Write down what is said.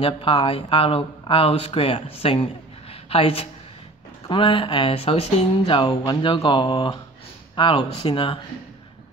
1 pi r r square 乘係咁咧，首先就揾咗個 r 先啦。